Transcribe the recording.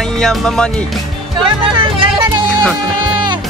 ヤンママに。頑張れ。